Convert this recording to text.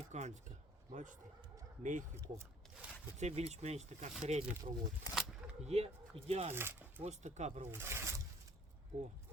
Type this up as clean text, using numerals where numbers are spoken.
Американська, бачите? Мехіко. Оце більш-менш така середня проводка. Є ідеальна ось така проводка. О.